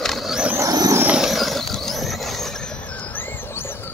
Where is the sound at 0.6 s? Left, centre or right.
Right.